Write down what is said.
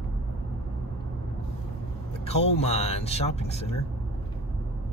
The Coal Mine Shopping Center.